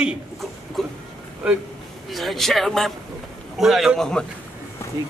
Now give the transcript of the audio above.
Maya Muhammad.